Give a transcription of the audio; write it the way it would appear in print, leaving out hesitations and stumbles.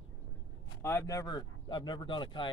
I've never done a kayak.